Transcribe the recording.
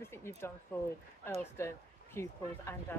Everything you've done for Earlsdon pupils and our